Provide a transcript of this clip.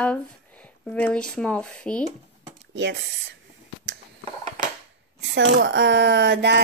Really small feet. Yes. So that.